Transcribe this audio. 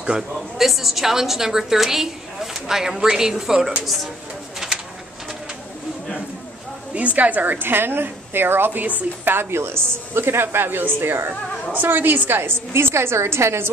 Go ahead. This is challenge number 30. I am rating photos. These guys are a 10. They are obviously fabulous. Look at how fabulous they are. So are these guys. These guys are a 10 as